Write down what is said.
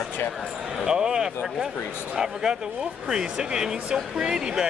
Chaplain. Oh, I forgot. The Wolf Priest. I forgot the Wolf Priest. Look at him, he's so pretty back.